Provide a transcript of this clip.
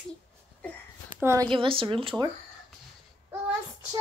You want to give us a room tour?